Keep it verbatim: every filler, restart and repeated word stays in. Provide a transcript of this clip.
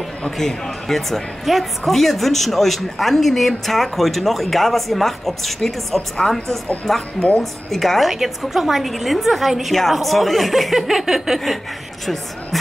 Okay, jetzt. Jetzt, guck. Wir wünschen euch einen angenehmen Tag heute noch, egal was ihr macht, ob es spät ist, ob es Abend ist, ob Nacht, morgens, egal. Ja, jetzt guck doch mal in die Linse rein, nicht mal nach Ja, sorry. oben. Tschüss.